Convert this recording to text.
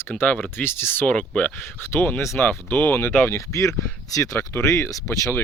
Кентавр 240B. Хто не знав, до недавніх пір ці трактори почали.